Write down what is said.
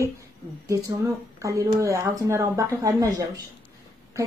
ديتهم، قال لي عاوتاني راهم باقي عاد ما جاوش.